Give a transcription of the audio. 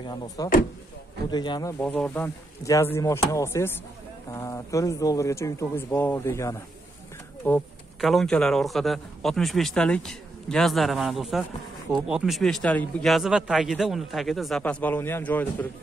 Do'stlar, bu degani bozordan gazli mashina olsangiz 400 dollargacha yutug'ingiz bor degani. Xo'p, kolonkalari orqada 65 talik gazlari mana do'stlar. Xo'p, 65 talik gazi va tagida, uni tagida zapas baloni ham joyida turibdi.